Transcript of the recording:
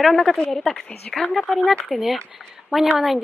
いろんなことやりたくて時間が足りなくてね、間に合わないん。